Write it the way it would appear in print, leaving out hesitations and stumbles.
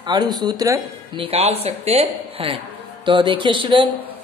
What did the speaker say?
अणुसूत्र निकाल सकते हैं। तो देखिए स्टूडेंट,